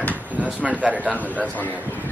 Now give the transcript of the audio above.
Investment का return मिल रहा है सोनिया को।